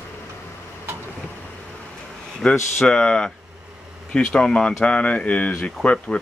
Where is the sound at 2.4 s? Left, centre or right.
Centre.